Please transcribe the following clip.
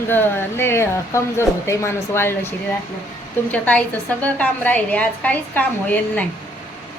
लय कमजोर होतंय माणूस, वाळलं शरीर असलं. तुमच्या ताईचं सगळं काम राहिले, आज काहीच काम होईल नाही.